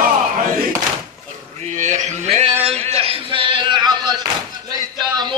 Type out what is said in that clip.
علي. الريح من تحمل عطش ليتام.